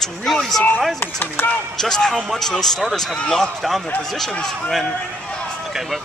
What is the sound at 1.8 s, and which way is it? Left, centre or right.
Speech, centre.